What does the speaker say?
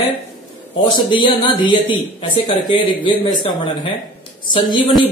है। औषधीय न धीयति, ऐसे करके ऋग्वेद में इसका वर्णन है। संजीवनी।